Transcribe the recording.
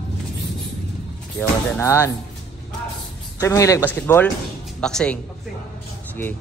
Yo, tanan. So, yung hilig, basketball? Boxing? Boxing. Sige.